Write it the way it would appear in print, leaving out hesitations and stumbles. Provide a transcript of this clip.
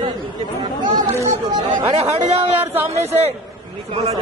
अरे हट जाओ यार सामने से।